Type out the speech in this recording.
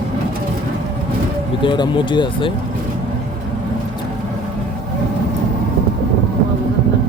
ভিতরে একটা মসজিদ আছে।